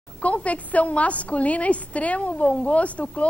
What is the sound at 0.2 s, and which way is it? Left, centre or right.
A woman's voice, left.